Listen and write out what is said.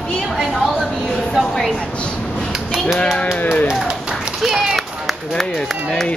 You and all of you so very much. Thank you. Yay! Cheers! Today is May